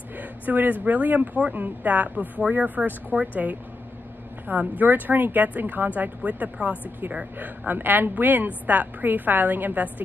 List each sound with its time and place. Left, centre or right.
0.2 s speech: right